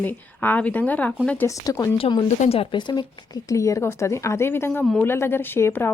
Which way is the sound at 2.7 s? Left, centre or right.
Left.